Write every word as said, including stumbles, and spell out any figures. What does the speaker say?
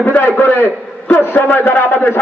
বিদায় করে দুঃসময় যারা আমাদের।